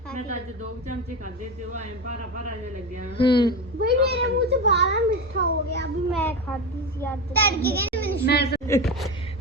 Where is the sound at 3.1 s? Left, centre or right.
Centre.